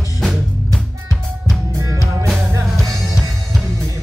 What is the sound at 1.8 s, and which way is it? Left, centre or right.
Music, right.